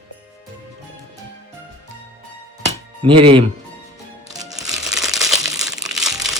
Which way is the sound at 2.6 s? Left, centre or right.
Right.